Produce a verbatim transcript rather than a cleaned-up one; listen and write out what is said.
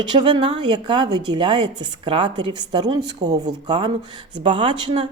Речовина, яка виділяється з кратерів Старунського вулкану, збагачена.